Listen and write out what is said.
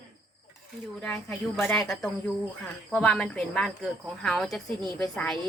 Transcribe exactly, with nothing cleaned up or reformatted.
อยู่ได้ค่ะอยู่บ่ได้ก็ต้องอยู่ค่ะ เพราะว่ามันเป็นบ้านเกิดของเฮาจักสิหนีไปไส